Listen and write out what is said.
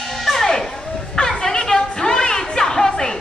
等下，案情已经处理遮好势。